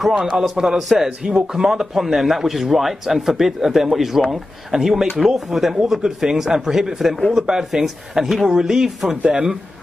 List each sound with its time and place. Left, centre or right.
0.1 s a man's voice: centre
9.2 s speech: right